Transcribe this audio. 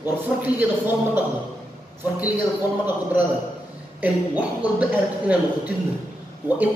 War far keligeeda fool ma dhaqdo, far keligeeda fool ma dhaqdo, brother. Wax walba aragtid inaad noqotidna waa in.